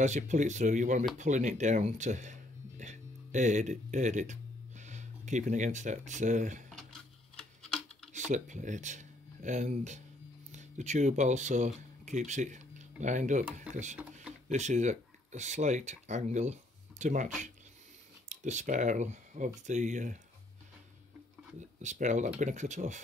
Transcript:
As you pull it through, you want to be pulling it down to aid it, keeping against that slip plate, and the tube also keeps it lined up because this is a slight angle to match the spiral of the spiral that I'm going to cut off.